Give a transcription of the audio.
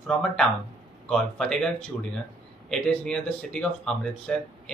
From a town called Fatehgarh Chudiyan. It is near the city of Amritsar